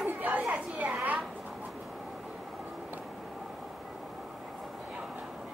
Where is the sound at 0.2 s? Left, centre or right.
Right.